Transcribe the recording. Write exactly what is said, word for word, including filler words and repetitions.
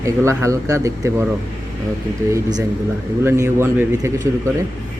এগুলো হালকা দেখতে বড়, কিন্তু এই ডিজাইনগুলো, এগুলো নিউবর্ন বেবি থেকে শুরু করে।